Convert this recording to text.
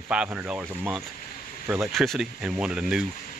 $500 a month for electricity and wanted a new